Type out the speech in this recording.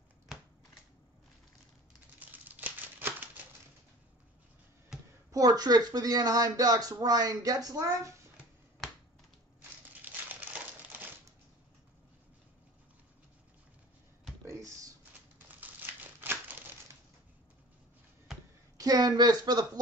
Portraits for the Anaheim Ducks, Ryan Getzlaf. Base. Canvas for the